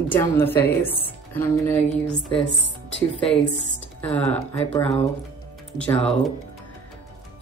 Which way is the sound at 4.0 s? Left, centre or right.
Centre.